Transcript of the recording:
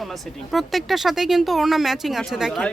Setting. প্রত্যেকটার সাথে কিন্তু ওড়না ম্যাচিং আছে দেখেন।